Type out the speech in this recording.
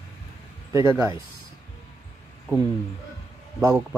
Teka guys, kung bago ka pa